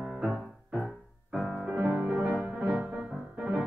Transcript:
(no speech)